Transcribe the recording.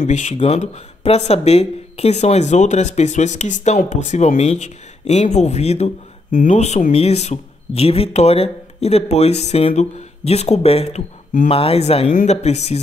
Investigando para saber quem são as outras pessoas que estão possivelmente envolvidas no sumiço de Vitória e depois sendo descoberto, mas ainda precisa.